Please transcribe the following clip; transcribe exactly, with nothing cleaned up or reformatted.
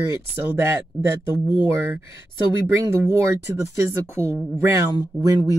So that that the war, so we bring the war to the physical realm when we